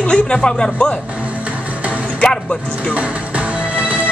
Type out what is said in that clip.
Leaving that fight without a butt. He gotta butt this dude.